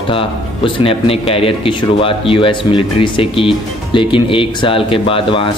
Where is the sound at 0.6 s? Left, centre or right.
Left.